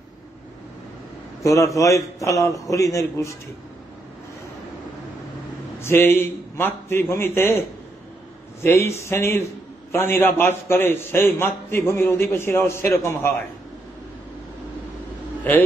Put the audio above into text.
তোরা রয়ের দালাল হরিণের গোষ্ঠী। যেই মাতৃভূমিতে যেই শ্রেণীর প্রাণীরা বাস করে সেই মাতৃভূমির অধিবাসীরাও সেরকম হয়। এই।